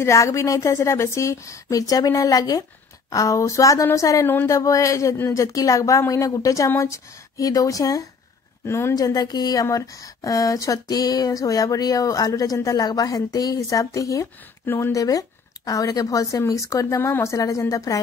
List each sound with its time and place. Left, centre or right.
0.0 s a woman's voice: left
8.6 s a woman's voice: left
8.9 s speech: left